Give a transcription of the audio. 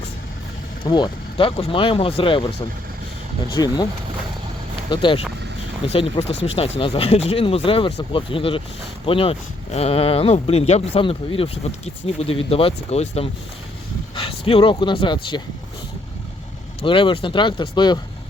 Вот. Також маємо з реверсом Джинму. То теж на сьогодні просто смішна ціна за Джинму з реверсом, хлопці. Він даже поняв, ну, блін, я б сам не повірив, що по такій ціні буде віддаватися колись там з півроку назад ще. Реверсний трактор стоїв.